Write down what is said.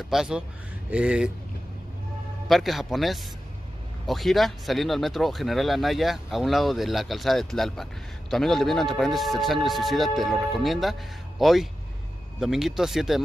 Paso, Parque Japonés, Ojira, saliendo al metro General Anaya, a un lado de la calzada de Tlalpan. Tu amigo el Divino, entre paréntesis, el Sangre Suicida, te lo recomienda. Hoy, dominguito 7 de